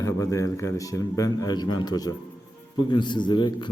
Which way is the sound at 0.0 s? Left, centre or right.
Centre.